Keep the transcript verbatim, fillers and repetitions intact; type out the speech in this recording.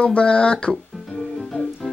Go back.